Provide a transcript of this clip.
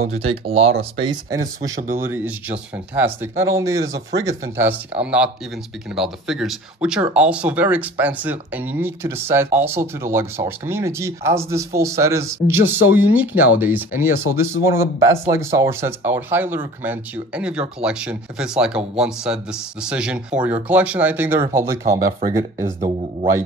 To take a lot of space, and its swishability is just fantastic. Not only is a frigate fantastic, I'm not even speaking about the figures, which are also very expensive and unique to the set, also to the LEGO Star Wars community, as this full set is just so unique nowadays. And yeah, so this is one of the best LEGO Star Wars sets. I would highly recommend to you any of your collection. If it's like a one set decision for your collection, I think the Republic Combat Frigate is the right